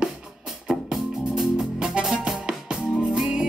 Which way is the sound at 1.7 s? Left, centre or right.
Centre.